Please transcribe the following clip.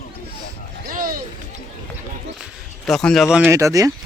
তখন যাবো আমি এটা দিয়ে।